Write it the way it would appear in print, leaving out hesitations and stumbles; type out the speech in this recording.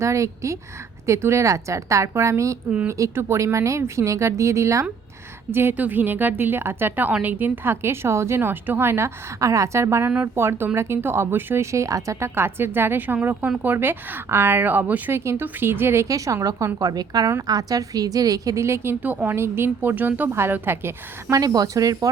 একটি তেঁতুলের আচার। তারপর আমি একটু পরিমাণে ভিনেগার দিয়ে দিলাম। যেহেতু ভিনেগার দিলে আচারটা অনেক দিন থাকে, সহজে নষ্ট হয় না। আর আচার বানানোর পর তোমরা কিন্তু অবশ্যই সেই আচারটা কাচের জারে সংরক্ষণ করবে, আর অবশ্যই কিন্তু ফ্রিজে রেখে সংরক্ষণ করবে, কারণ আচার ফ্রিজে রেখে দিলে কিন্তু অনেক দিন পর্যন্ত ভালো থাকে, মানে বছরের পর।